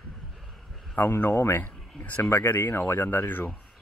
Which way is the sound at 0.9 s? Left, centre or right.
Left.